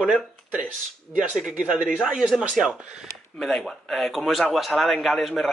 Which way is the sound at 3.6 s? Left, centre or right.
Centre.